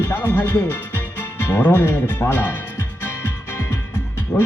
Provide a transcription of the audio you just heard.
দাদা ভাইদের বরণের পালা।